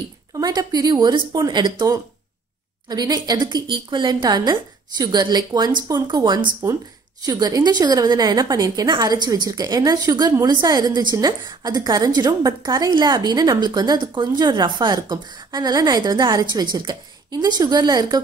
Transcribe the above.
Tomato பியூரி ஒரு spoon எடுத்தோம் அப்படின்னா அதுக்கு ஈக்குவலண்ட்டான sugar, like 1 ஸ்பூனுக்கு 1 ஸ்பூன் சுகர். இந்த சுகரை வந்து நான் என்ன பண்ணியிருக்கேன்னா அரைச்சி வச்சிருக்கேன். ஏன்னா சுகர் முழுசாக இருந்துச்சுன்னா அது கரைஞ்சிரும். பட் கரையில அப்படின்னா நம்மளுக்கு வந்து அது கொஞ்சம் ரஃபாக இருக்கும். அதனால நான் இதை வந்து அரைச்சி வச்சிருக்கேன். இந்த சுகரில் இருக்க